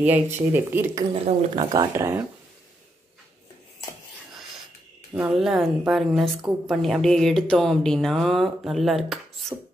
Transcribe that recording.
ஆயிடுச்சு. இது எப்படி இருக்குங்கிறத உங்களுக்கு நான் காட்டுறேன். நல்லா பாருங்களேன், ஸ்கூப் பண்ணி அப்படியே எடுத்தோம் அப்படின்னா நல்லா இருக்கு.